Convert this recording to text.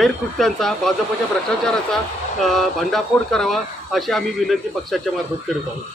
गैरकृत्यांचा, भाजपच्या भ्रष्टाचाराचा भंडाफोड करावा अशी आम्ही विनंती पक्षाच्या मार्फत करत आहोत.